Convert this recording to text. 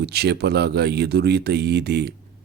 చేపలాగా ఎదురీత ఈది.